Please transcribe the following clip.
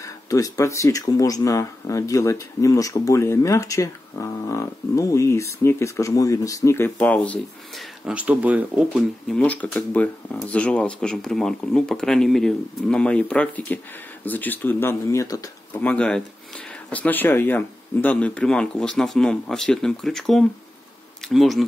То есть подсечку можно делать немножко более мягче, ну и с некой, скажем, уверенностью, с некой паузой, чтобы окунь немножко как бы заживал, скажем, приманку. Ну, по крайней мере, на моей практике зачастую данный метод помогает. Оснащаю я данную приманку в основном офсетным крючком. Можно